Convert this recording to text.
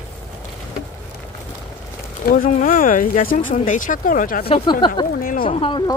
Ua zoo na, yav xyoob suav ntev tshaj koj los tsam rau nram ub ne los.